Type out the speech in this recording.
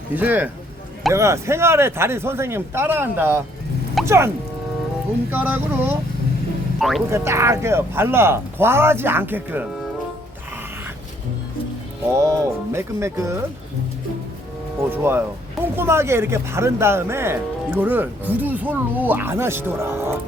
이제 내가 생활의 달인 선생님 따라한다. 짠! 손가락으로 자, 이렇게 딱 이렇게 발라. 과하지 않게끔. 딱. 매끈매끈. 좋아요. 꼼꼼하게 이렇게 바른 다음에 이거를 구두솔로 안 하시더라.